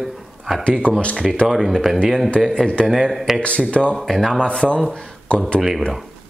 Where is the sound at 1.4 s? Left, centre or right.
Centre.